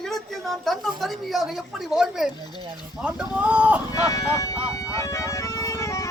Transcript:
இடத்தில் நான் தன்னம் தனிமையாக எப்படி வாழ்வேன்? ஆண்டவா!